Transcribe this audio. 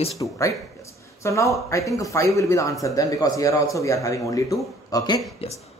Is 2, right? Yes. So now I think 5 will be the answer then, because here also we are having only 2. Okay, yes.